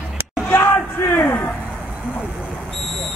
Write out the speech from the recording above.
Calci!